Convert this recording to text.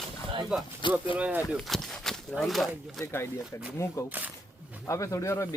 રાહુલભા, જો પેલો એ હેડ્યો. રાહુલભા, એક આઈડિયા કરીએ. હું કહું, આપણે થોડી વાર.